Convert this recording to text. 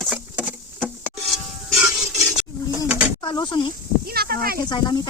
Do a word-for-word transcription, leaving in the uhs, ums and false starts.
का लसूण आहे अं, ठेचायला मी.